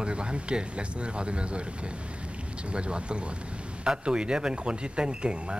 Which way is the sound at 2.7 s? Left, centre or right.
Right.